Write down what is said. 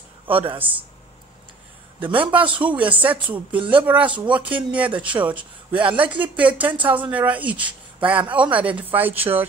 Others. The members, who were said to be laborers working near the church, were allegedly paid 10,000 naira each by an unidentified church.